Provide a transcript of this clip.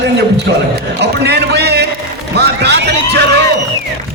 అని చెప్పించుకోవాలి. అప్పుడు నేను పోయి మా తాతలు ఇచ్చారు.